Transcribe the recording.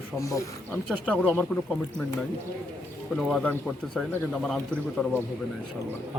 সম্ভব আমি চেষ্টা করবো। আমার কোনো কমিটমেন্ট নাই, কোনো ওয়াদা আমি করতে চাই না, কিন্তু আমার আন্তরিকতার অভাব হবে না ইনশাল্লাহ।